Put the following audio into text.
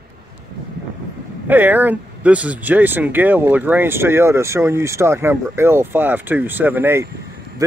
Hey Aaron, this is Jason Gale with LaGrange Toyota showing you stock number L5278.